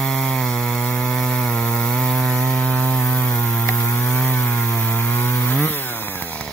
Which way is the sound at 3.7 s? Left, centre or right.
Left.